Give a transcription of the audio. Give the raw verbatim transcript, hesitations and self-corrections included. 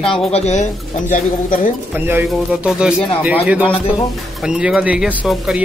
आंखों का जो है पंजाबी कबूतर है। पंजाबी कबूतर तो, तो देखिए दोस्तों पंजे का देखिए शौक करिए।